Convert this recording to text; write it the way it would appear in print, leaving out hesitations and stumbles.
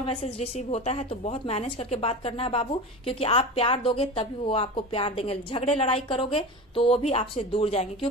Message receive होता है तो बहुत मैनेज करके बात करना है बाबू, क्योंकि आप प्यार दोगे तभी वो आपको प्यार देंगे। झगड़े लड़ाई करोगे तो वो भी आपसे दूर जाएंगे। क्यों?